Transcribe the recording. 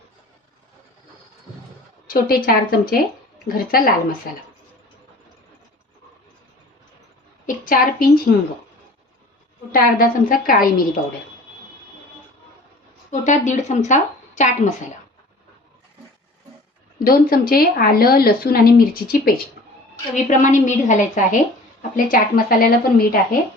छोटे 4 चमचे घरचा लाल मसाला, एक 4 पिंच हिंग, छोटा अर्धा चमचा काळी मिरी पावडर, छोटा 1.5 चमचा चाट मसाला, 2 चमचे आलं लसूण आणि मिरचीची पेस्ट. चवीप्रमाणे मीठ घालायचं आहे. आपल्या चाट मसाल्याला पण मीठ आहे.